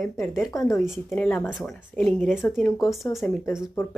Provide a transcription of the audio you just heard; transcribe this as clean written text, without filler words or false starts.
Perder cuando visiten el Amazonas. El ingreso tiene un costo de 12.000 pesos por persona.